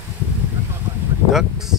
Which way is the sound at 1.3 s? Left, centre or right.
Centre.